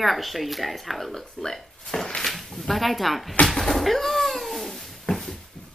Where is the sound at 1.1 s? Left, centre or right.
Centre.